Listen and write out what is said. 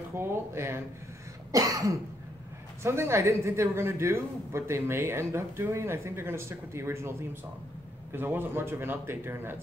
Cool. And something I didn't think they were going to do, but they may end up doing, I think they're going to stick with the original theme song. Because there wasn't much of an update during that.